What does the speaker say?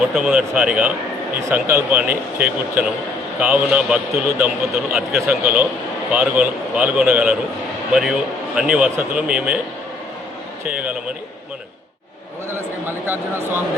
మొట్టమొదటిసారిగా ఈ సంకల్పాన్ని చేకూర్చను. కావున భక్తులు, దంపతులు అధిక సంఖ్యలో పాల్గొనగలరు మరియు అన్ని వసతులు మేమే చేయగలమని మనవి. ఓదెల శ్రీ మల్లికార్జున స్వామి.